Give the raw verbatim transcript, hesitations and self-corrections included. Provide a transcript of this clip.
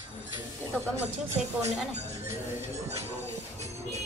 Tiếp tục có một chiếc Seiko nữa này.